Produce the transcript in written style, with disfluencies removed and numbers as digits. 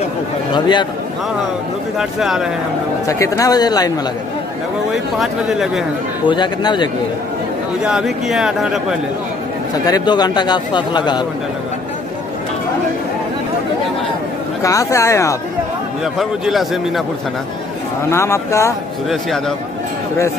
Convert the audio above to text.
धोबिया। हाँ, धोबी घाट से आ रहे हैं हम लोग। अच्छा, कितना बजे लाइन में लगे? लगभग वही 5 बजे लगे हैं। पूजा कितना बजे की है? पूजा अभी की है आधा घंटा पहले। अच्छा, करीब 2 घंटा के आसपास लगा। 2 घंटा लगा। कहाँ से आए हैं आप? मुजफ्फरपुर जिला से, मीनापुर थाना। नाम आपका? सुरेश यादव। सुरेश।